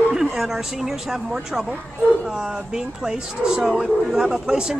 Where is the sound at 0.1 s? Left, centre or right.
Centre.